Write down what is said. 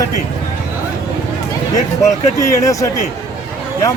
एक बळकटी येण्यासाठी या.